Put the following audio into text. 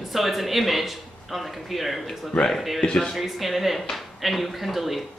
So it's an image on the computer is what the affidavit is after you scan it in, and you can delete.